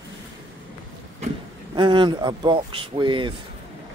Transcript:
And a box with